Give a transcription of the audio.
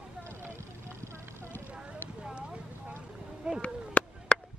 Hey.